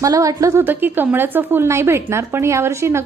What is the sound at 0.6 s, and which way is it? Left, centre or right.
A woman's voice, right.